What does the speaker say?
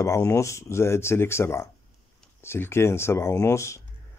7.5 زائد سلك 7، سلكين 7.5.